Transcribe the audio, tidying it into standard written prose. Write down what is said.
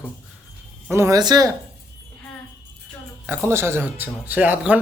অনু হয়েছে? হ্যাঁ চলো। এখনো সাজা হচ্ছে না, সে আধ ঘন্টা।